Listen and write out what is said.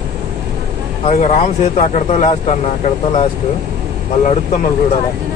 అది రామసేతు అక్కడితో లాస్ట్ అన్న, అక్కడితో లాస్ట్. వాళ్ళు అడుగుతున్నారు కూడా.